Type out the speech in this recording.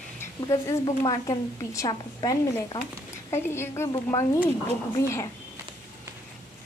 Because इस book mark के पीछे आपको पेन मिलेगा, राइट। ये कोई बुक मार्क नहीं, बुक भी है।